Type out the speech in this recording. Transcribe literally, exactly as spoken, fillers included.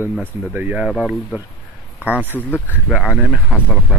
Önlenmesinde de yararlıdır. Kansızlık ve anemi hastalıkları.